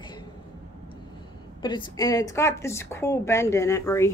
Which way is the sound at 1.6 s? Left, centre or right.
Centre.